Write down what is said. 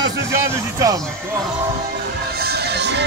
Specjalny tam.